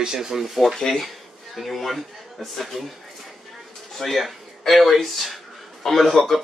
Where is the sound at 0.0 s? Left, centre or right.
Centre.